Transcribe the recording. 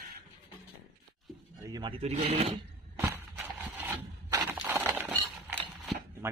আর এই যে মাটি তৈরি করে নিয়েছি।